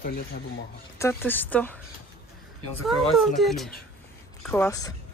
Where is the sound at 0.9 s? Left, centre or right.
Centre.